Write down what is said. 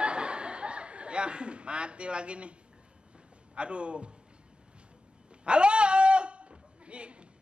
Ya, mati lagi nih. Aduh. Halo. Nih.